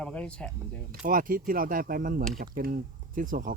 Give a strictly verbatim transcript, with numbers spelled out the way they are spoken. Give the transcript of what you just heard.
มันก็จะแฉะเหมือนเดิม เพราะว่าที่ที่เราได้ไปมันเหมือนกับเป็นชิ้นส่วนของ